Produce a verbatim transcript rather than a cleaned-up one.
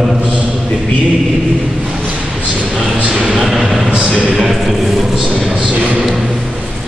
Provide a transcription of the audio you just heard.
De pie, los hermanos y hermanas van a hacer el acto de consagración.